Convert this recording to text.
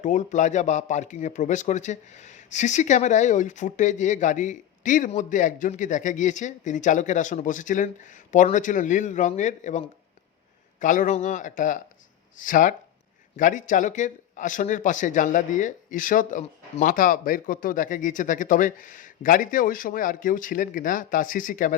Toll plaza বা পার্কিংয়ে প্রবেশ করেছে। সিসি ক্যামেরায় ওই ফুটেজে গাড়িটির মধ্যে একজনকে দেখা গিয়েছে, তিনি চালকের আসনে বসেছিলেন, পরনে ছিল নীল রঙের এবং কালো রঙা একটা শার্ট। গাড়ির চালকের আসনের পাশে জানলা দিয়ে ঈষৎ মাথা বের করতেও দেখা গিয়েছে তাকে। তবে গাড়িতে ওই সময় আর কেউ ছিলেন কিনা তা সিসি ক্যামেরা।